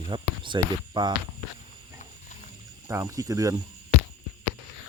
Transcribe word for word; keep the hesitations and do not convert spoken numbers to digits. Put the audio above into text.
ครับใส่เบ็ดปลา ตามขี้กระเดือน